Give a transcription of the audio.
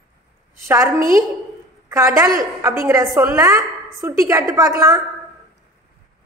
ஷர்மி, கடல் அப்படிங்கிற சொல்ல சுட்டி காட்டு பார்க்கலாம்.